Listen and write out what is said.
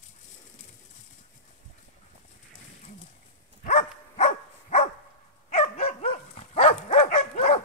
(no speech)